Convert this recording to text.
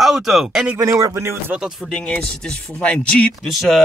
auto. En ik ben heel erg benieuwd wat dat voor ding is. Het is volgens mij een Jeep. Dus